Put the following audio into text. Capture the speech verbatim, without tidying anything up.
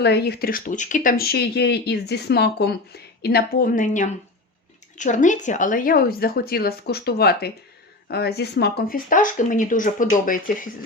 Їх три штучки, там ще є і зі смаком і наповненням чорниці, але я ось захотіла скуштувати зі смаком фісташки. Мені дуже подобається.